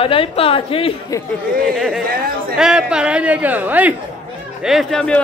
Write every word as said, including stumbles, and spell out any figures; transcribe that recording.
Vai dar empate, hein? É, para, negão, hein? Esse é meu.